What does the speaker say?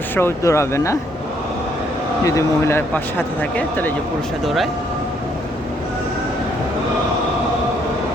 পুরুষরাও দৌড়াবে না, যদি মহিলার পাশ সাথে থাকে তাহলে যে পুরুষরা দৌড়ায়।